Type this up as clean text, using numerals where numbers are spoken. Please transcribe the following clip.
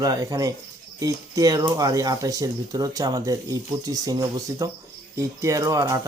এখানে এই 13 আর এই 28-এর ভিতরে হচ্ছে আমাদের এই 25 শ্রেণী অবস্থিত। এই 13 আর 28।